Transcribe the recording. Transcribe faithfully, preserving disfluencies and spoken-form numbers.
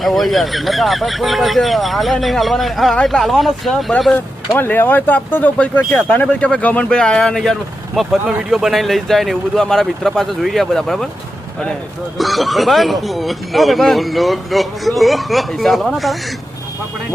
હોય યાર, નકર આપણે કોઈ પાસે હાલે નહીં, હાલવાના. હા હા, એટલે હાલવાના જ છે, બરાબર. તમારે લેવા હોય તો આપતો જાઓ. પછી કોઈ કહેતા ને પછી કે ભાઈ ગમનભાઈ આયા ને યાર મફતમાં વિડીયો બનાવીને લઈ જાય ને એવું બધું. અમારા મિત્ર પાસે જોઈ રહ્યા બધા, બરાબર. અને બરાબર. No, no, no, no. પૈસા હાલવાના તારા.